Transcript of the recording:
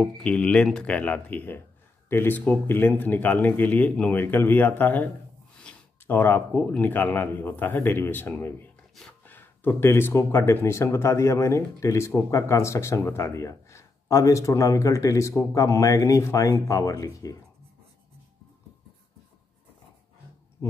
की लेंथ कहलाती है। टेलीस्कोप की लेंथ निकालने के लिए न्यूमेरिकल भी आता है और आपको निकालना भी होता है डेरिवेशन में भी। तो टेलीस्कोप का डेफिनेशन बता दिया मैंने, टेलीस्कोप का कंस्ट्रक्शन बता दिया। अब एस्ट्रोनॉमिकल टेलीस्कोप का मैग्नीफाइंग पावर लिखिए।